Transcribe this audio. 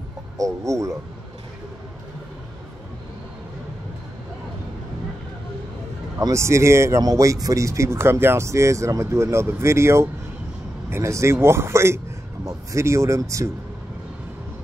or ruler. I'm going to sit here and I'm going to wait for these people to come downstairs, and I'm going to do another video. And as they walk away, I'm going to video them too.